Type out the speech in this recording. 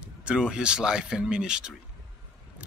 through his life and ministry.